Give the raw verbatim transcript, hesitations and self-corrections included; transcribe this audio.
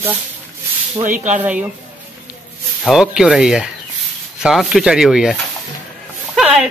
वही कर रही हूँ। हो क्यों रही है? सांस क्यों चढ़ी हुई है?